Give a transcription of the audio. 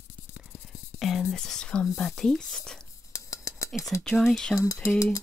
And this is from Batiste. It's a dry shampoo.